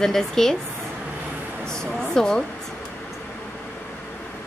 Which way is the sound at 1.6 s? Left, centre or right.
Centre.